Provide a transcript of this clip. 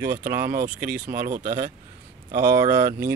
जो एहतलाम है उसके लिए इस्तेमाल होता है और नींद।